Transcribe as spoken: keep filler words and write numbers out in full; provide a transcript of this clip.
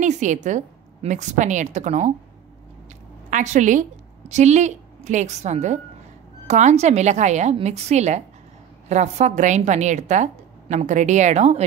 சேர்த்து மிக்ஸ் பண்ணி எடுத்துக்கணும். Actually chilli flakes வந்து காஞ்ச மிளகாயை மிக்சியில் ரஃப்பாக கிரைண்ட் பண்ணி எடுத்தால் நமக்கு ரெடி ஆகிடும்.